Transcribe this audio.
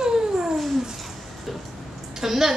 很嫩。